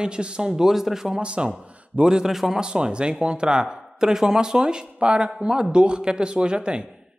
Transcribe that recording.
Isso são dores e transformação. Dores e transformações. É encontrar transformações para uma dor que a pessoa já tem.